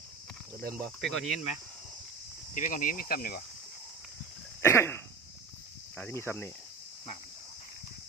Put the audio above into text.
เล่นบ่ เป็นก้อนหินไหม ที่เป็นก้อนหินมีซ้ำนี่บ่ อาจจะมีซ้ำนี่ นั่น